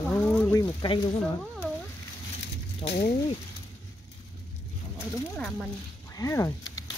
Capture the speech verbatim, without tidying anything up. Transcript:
Ôi, nguyên một cây luôn á mọi. Trời ơi. Đúng là mình quá rồi.